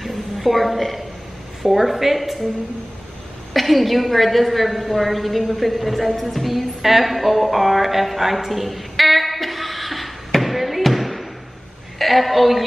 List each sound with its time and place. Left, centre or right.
0.0 s a sound: centre
1.6 s a woman's voice: centre
3.5 s a woman's voice: centre